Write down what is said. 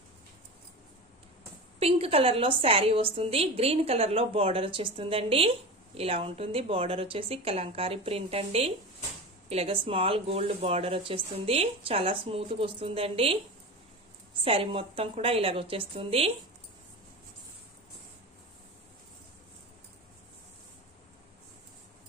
Pink colour లో శారీ వస్తుంది. Green colour లో బార్డర్ వచ్చేస్తుందండి. ఇలా ఉంటుంది బార్డర్ వచ్చేసి కలంకారీ ప్రింట్ అండి. ఇలాగ small gold border వచ్చేస్తుంది. చాలా స్మూత్ గా వస్తుందండి. శారీ మొత్తం కూడా ఇలాగ వచ్చేస్తుంది.